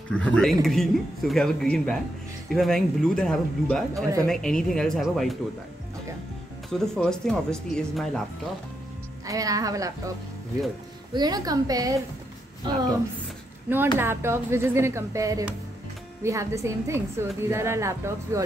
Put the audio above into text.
Wearing green, so we have a green bag. If I'm wearing blue, then I have a blue bag. And if I'm wearing anything else, I have a white tote bag. Okay. So the first thing obviously is my laptop. I mean, I have a laptop. Real. We're gonna compare laptops. Not laptops. We're just gonna compare if we have the same thing. So these are our laptops. We